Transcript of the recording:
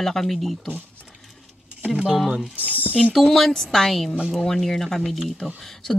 Kami dito. Diba? In 2 months. In 2 months time, mag 1 year na kami dito. So,